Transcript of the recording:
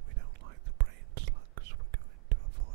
We don't like the brain slugs, we're going to avoid.